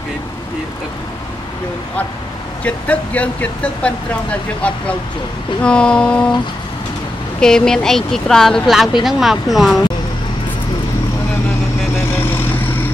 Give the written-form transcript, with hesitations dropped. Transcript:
គេទឹក យើងអត់ចិត្តទឹកយើងចិត្តទឹកប៉ិនត្រង់ថាយើងអត់ផ្លូវចូល អូគេមានអីគេក្រឡើងពីហ្នឹងមកភ្នាល់។